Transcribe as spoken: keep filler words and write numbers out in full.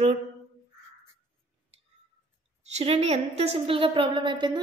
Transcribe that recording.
చూడండి ఎంత సింపుల్గా ప్రాబ్లం అయిపోయిందో.